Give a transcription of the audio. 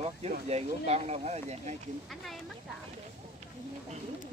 Bắt trước về của con đâu phải là về hai chín. Anh hai em mắc cỡ.